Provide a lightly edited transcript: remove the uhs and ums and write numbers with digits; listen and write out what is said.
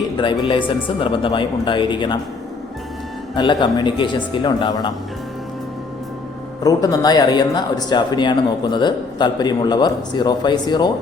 Driving licence നിർബന്ധമായും ഉണ്ടായിരിക്കണം. നല്ല കമ്മ്യൂണിക്കേഷൻ സ്കിൽ ഉണ്ടാവണം. റൂട്ട് നന്നായി അറിയുന്ന ഒരു സ്റ്റാഫിനെയാണ് നോക്കുന്നത്. താല്പര്യമുള്ളവർ 050.